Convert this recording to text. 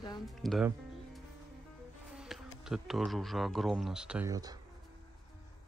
Да. Это тоже уже огромно встает.